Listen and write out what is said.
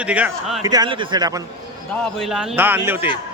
होती का? किती आणले होते सेट आपण? 10 बैल आणले. 10 आणले होते.